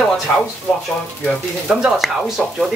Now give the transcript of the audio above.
係話炒，哇，再弱啲先，咁即係話炒熟咗啲。